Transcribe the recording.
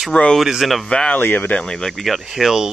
This road is in a valley, evidently. Like, we got hills.